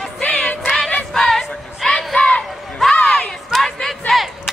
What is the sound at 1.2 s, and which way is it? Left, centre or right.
Music, centre.